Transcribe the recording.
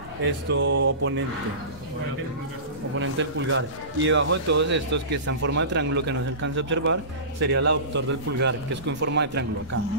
Esto, oponente. Oponente del pulgar. Y debajo de todos estos, que está en forma de triángulo que no se alcanza a observar, sería el aductor del pulgar, que es con forma de triángulo acá.